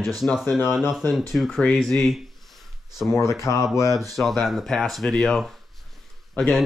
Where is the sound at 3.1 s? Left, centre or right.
Left.